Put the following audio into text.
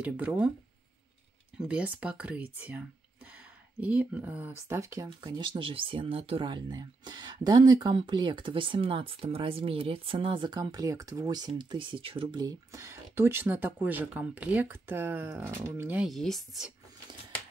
Серебро без покрытия. И вставки, конечно же, все натуральные. Данный комплект в 18 размере. Цена за комплект 8000 рублей. Точно такой же комплект у меня есть.